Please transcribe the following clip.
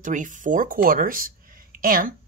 3, 4 quarters, and